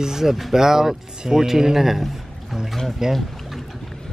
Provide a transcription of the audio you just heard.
He's about 14 and a half. And a half, yeah.